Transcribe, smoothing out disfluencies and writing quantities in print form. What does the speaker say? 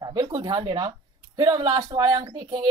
है। बिल्कुल ध्यान देना। फिर हम लास्ट वाले अंक देखेंगे।